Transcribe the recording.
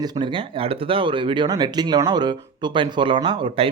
பண்ணியிருக்கேன். அடுத்ததாக ஒரு வீடியோனா நெட்லிங்கில் வேணால் ஒரு 2.4ல் வேணால் ஒரு டைம்.